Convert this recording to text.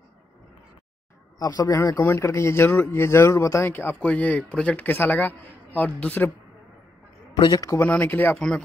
आप सभी हमें कमेंट करके ये ज़रूर बताएं कि आपको ये प्रोजेक्ट कैसा लगा और दूसरे प्रोजेक्ट को बनाने के लिए आप हमें।